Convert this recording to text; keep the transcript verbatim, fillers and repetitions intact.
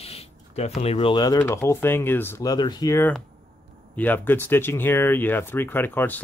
Definitely real leather. The whole thing is leather here. You have good stitching here. You have three credit card